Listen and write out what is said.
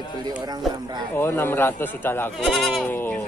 Beli orang 600. Oh, 600 sudah laku.